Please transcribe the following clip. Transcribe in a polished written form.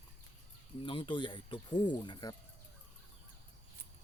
น้องตัวใหญ่ตัวผู้นะครับ